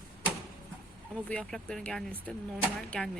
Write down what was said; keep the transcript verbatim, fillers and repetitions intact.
Ama bu yaprakların gelmesi de normal gelmedi.